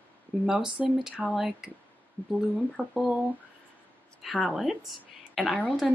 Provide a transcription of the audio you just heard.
mostly metallic blue and purple palette, and I rolled in